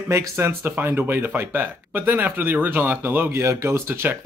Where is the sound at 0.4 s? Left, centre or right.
Right.